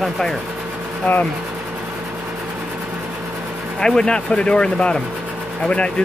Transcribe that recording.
On fire. I would not put a door in the bottom. I would not do